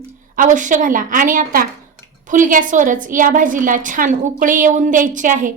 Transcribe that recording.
अवश्य घाला. आणि आता फुल गॅसवरच या भाजीला छान उकळी येऊन द्यायची आहे.